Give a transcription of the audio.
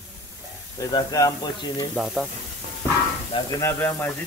Păi dacă am pe cine? Da, da. Dacă n-aveam mai zic.